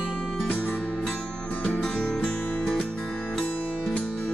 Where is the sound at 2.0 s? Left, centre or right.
Left.